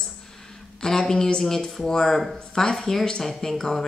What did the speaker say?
And I've been using it for 5 years, I think, already.